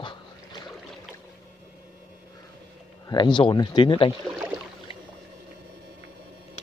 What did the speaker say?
Đánh dồn tí nữa đánh.